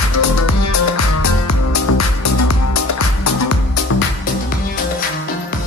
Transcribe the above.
(no speech)